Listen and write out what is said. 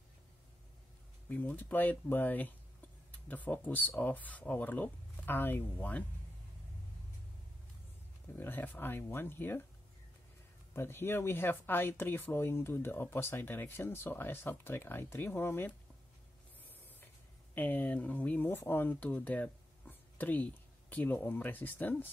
We multiply it by the focus of our loop, I1. We will have I1 here, but here we have I3 flowing to the opposite direction, so I subtract I3 from it, and we move on to that 3 kilo ohm resistance.